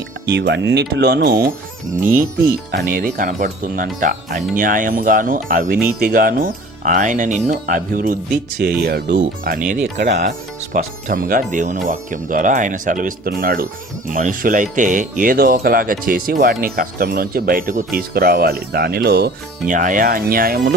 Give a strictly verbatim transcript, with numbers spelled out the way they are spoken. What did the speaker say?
ఇవన్నిటిలోనూ నీతి అనేది కనపడుతుందంట. అన్యాయముగాను అవినీతిగాను ఆయన నిన్ను అభివృద్ధి చేయడు అనేది ఇక్కడ స్పష్టంగా దేవుని వాక్యం ద్వారా ఆయన సెలవిస్తున్నాడు. మనుషులైతే ఏదో ఒకలాగా చేసి వాటిని కష్టంలోంచి బయటకు తీసుకురావాలి. దానిలో న్యాయ అన్యాయములు.